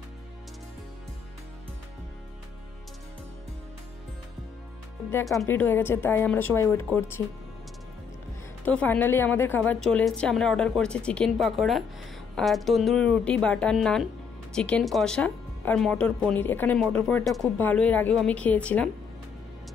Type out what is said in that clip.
দেওয়া কমপ্লিট হয়ে গেছে, তাই আমরা সবাই ওয়েট করছি। তো ফাইনালি আমাদের খাবার চলে এসেছে। আমরা অর্ডার করছি চিকেন পাকোড়া আর তন্দুরি রুটি, বাটার নান, চিকেন কষা আর মটর পনির। এখানে মটর পনিরটা খুব ভালো, এর আগেও আমি খেয়েছিলাম।